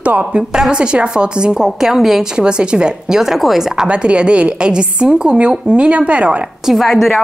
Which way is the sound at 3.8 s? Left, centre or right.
Right.